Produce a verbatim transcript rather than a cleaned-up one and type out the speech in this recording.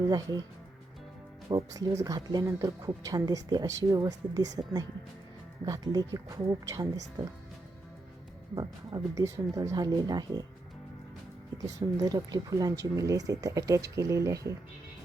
आहे. Puff sleeves घातल्यानंतर खूप छान दिसते, अशी व्यवस्थित दिसत नाही, घातले की खूप छान दिसतं. बघा, अगदी सुंदर झालेलं आहे. किती सुंदर आपली फुलांची मी लेस इथं अटॅच केलेली आहे.